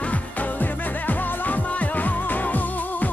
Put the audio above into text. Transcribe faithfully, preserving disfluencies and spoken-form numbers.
Leave me there all on my own.